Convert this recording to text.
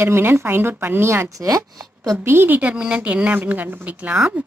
Determinant find out பண்ணியாச்சு. இப்போ B determinant என்ன அப்படின்னு கண்டுபிடிக்கலாம்.